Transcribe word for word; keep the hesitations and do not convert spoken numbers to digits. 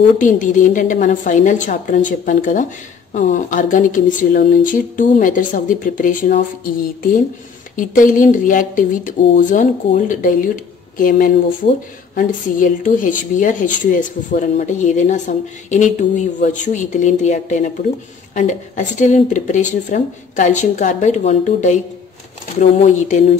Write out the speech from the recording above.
Fourteenth ఇది ఏంటంటే మనం ఫైనల్ చాప్టర్ అని చెప్పాను కదా ఆర్గానిక్ కెమిస్ట్రీలో నుంచి two methods of the preparation of ethane. Ethylene react with ozone cold dilute K M N O four and C L two H B R H two S O four అనమాట. ఏదైనా some any two ఇవ్వచ్చు ethylene react అయినప్పుడు. And acetylene preparation from calcium carbide one two di bromo ethane నుంచి.